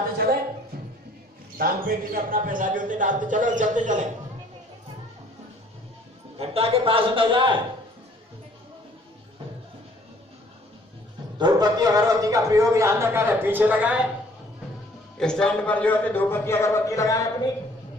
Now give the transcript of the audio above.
चले, दान पेटी में अपना पैसा जो होते डालते चले और चलते चले। घंटा के पास न जाए। धूपबत्ती अगरबत्ती का प्रयोग यहाँ न करें, पीछे लगाएं। स्टैंड पर जो है धूपबत्ती अगरबत्ती लगाएं अपनी।